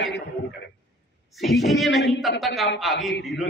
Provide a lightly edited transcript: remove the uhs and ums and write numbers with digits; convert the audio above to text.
Support करें। सीखेंगे नहीं तब तक आप आगे लीडर।